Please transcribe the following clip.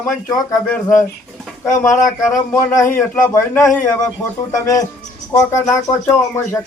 અમને ચો ખબર છે કે મારા કરમમાં નહીં એટલા ભય નહીં. હવે ખોટું તમે કહો કે ના કહો છો, અમે.